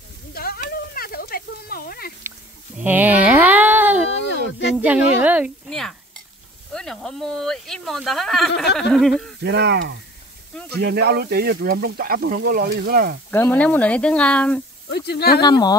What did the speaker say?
Hè, chân chân ơi. Nè, ơi nè họ mua ít món đó. Chị nào? Chị này áo lúa chị chủ em trong chạy tụi nó có lò đi thế nào. Cái món này muốn nói tiếng Nga, nó mỏ.